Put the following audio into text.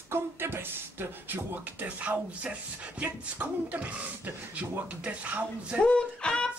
Kommt der beste Chirurg des Hauses. Jetzt kommt der beste Chirurg des Hauses. Hut ab!